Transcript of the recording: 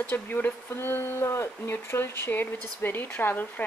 Such a beautiful neutral shade which is very travel friendly.